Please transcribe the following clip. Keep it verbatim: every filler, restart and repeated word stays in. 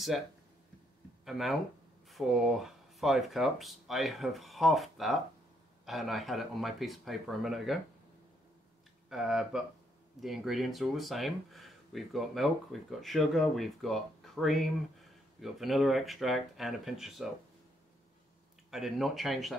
Set amount for five cups. I have halved that, and I had it on my piece of paper a minute ago. Uh, but the ingredients are all the same. We've got milk, we've got sugar, we've got cream, we've got vanilla extract, and a pinch of salt. I did not change that.